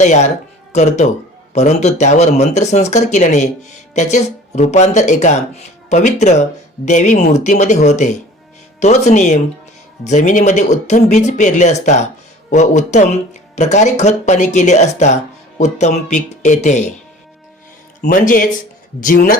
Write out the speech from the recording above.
तयार करतो, परंतु त्यावर मंत्रसंस्कार केल्याने त्याचे रूपांतर एका पवित्र दैवी मूर्तीमध्ये होते. तोच नियम जमिनीमध्ये उत्तम बीज पेरले असता व उत्तम प्रकारे खत पाणी केले असता उत्तम पीक येते. म्हणजेच जीवनात.